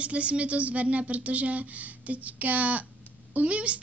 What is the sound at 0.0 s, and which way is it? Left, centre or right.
A woman's voice, right.